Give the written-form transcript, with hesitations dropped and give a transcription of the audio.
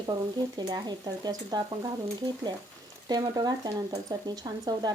करून घेतलेल्या आहेत, तर त्यासुद्धा आपण घालून घेतल्या. टोमॅटो घातल्यानंतर चटणी छान चवदार.